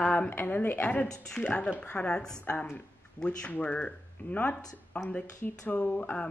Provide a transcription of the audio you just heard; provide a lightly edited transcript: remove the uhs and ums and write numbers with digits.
And then they added two other products which were not on the keto.